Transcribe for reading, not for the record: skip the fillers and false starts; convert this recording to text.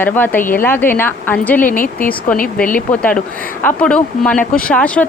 తర్వాత ఎలాగైనా అంజలిని తీసుకొని వెళ్ళిపోతాడు. అప్పుడు మనకు శాశ్వత.